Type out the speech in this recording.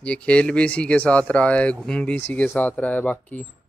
ये खेल भी इसी के साथ रहा है, घूम भी इसी के साथ रहा है। बाकी।